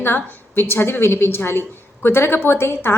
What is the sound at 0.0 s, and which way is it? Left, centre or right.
A woman's voice, left.